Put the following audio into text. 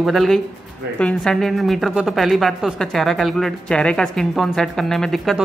बदल गई। तो इंसेंटिव मीटर को तो पहली बात तो उसका चेहरा कैलकुलेट, चेहरे का skin tone set करने में दिक्कत हो।